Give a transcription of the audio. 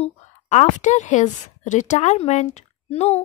After his retirement? No.